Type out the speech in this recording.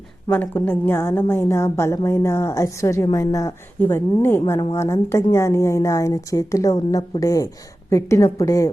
మనకున్న జ్ఞానమైన, బలమైన, ఐశ్వర్యమైన ఇవన్నీ మనం అనంత జ్ఞాని అయిన ఆయన చేతిలో ఉన్నప్పుడే, పెట్టినప్పుడే.